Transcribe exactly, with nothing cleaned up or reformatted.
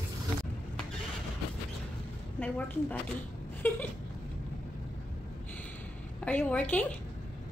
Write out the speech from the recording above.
My working buddy. Are you working?